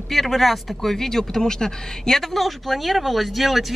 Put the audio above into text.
Первый раз такое видео, потому что я давно уже планировала сделать.